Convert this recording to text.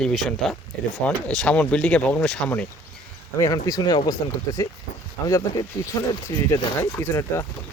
এলিভেশনটা, এই যে ফ্রন্ট, সামন বিল্ডিংয়ের ভবনের সামনে। আমি এখন পিছনে অবস্থান করতেছি। আমি যদি আপনাকে পিছনের থ্রিডিটা দেখাই, পিছনেরটা।